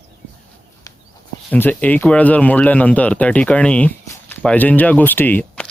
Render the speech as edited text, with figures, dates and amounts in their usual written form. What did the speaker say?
म्हणजे एक वेळा जर मोडल्यानंतर त्या ठिकाणी पाहिजे ज्या गोष्टी.